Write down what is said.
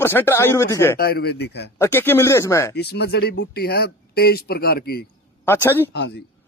आयुर्वेदिक है। आयुर्वेदिक है। और क्या क्या मिल रहा है इसमें? इसमें जड़ी बूटी है 23 प्रकार की। अच्छा जी। हाँ जी।